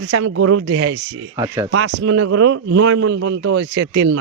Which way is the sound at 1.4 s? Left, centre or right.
Centre.